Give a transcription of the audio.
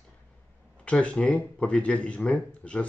Wcześniej powiedzieliśmy, że